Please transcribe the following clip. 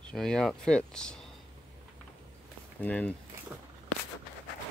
Show you how it fits. And then